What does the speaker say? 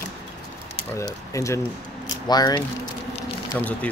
Or the engine wiring. Comes with these.